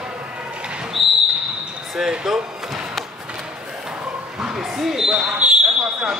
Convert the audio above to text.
Set, go. You can see it, but that's why I said.